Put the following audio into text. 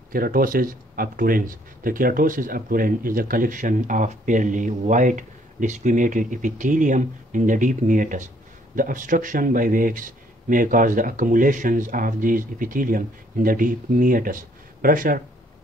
Keratosis obturans. The keratosis obturans is a collection of pearly white desquamated epithelium in the deep meatus. The obstruction by wax may cause the accumulations of these epithelium in the deep meatus. Pressure.